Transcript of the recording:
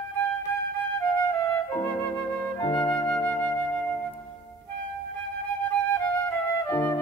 (no speech)